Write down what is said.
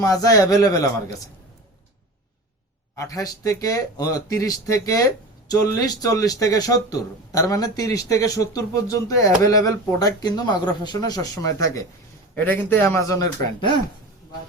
মাজা অ্যাভেলেবেল আমার কাছে। 28 থেকে 30 থেকে 40, 40 থেকে 70, তার মানে 30 থেকে 70 পর্যন্ত অ্যাভেলেবেল প্রোডাক্ট কিন্তু মাগুরা ফ্যাশনে সবসময় থাকে। এটা কিন্তু অ্যামাজনের প্যান্ট, হ্যাঁ।